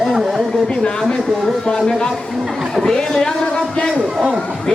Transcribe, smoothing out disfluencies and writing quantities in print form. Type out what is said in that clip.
โอ้โหดูพี่น้ำไม่สู่ลูกบอลนะครับ สีเหลืองนะครับแจ้งโอ้สี